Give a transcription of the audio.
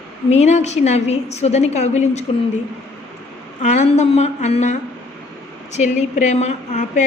మీనాక్షి నవ్వి సుధని కౌగిలించుకుంది. ఆనందమ్మ అన్న చెల్లి ప్రేమ.